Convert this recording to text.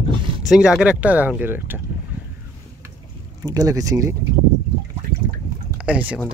চিংড়ি আগের একটা আর এখনকার একটা গেলে কি চিংড়ি। এই যে বন্ধু।